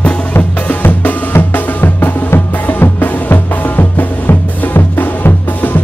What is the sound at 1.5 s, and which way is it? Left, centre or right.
Music, left.